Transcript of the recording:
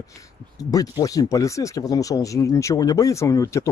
быть плохим полицейским, потому что он же ничего не боится, у него.